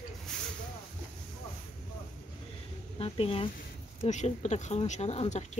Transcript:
Bax belə. Görürsünüz, bu da kalonşadır, ancaq ki,